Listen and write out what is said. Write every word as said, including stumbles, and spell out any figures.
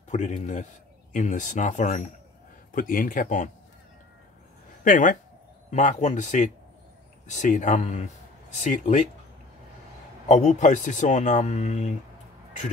Put it in the in the snuffer and put the end cap on. But anyway, Mark wanted to see it, see it, um, see it lit. I will post this on um,